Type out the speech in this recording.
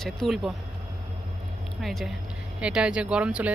তুলবো। এই যে এটা, এই যে গরম চলে।